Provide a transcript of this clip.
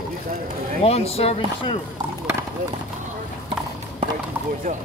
1 serving 2. Break these boys up.